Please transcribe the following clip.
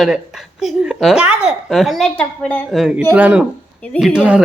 కాదు, వెళ్ళేటప్పుడు. ఇట్లాను ఇట్లా.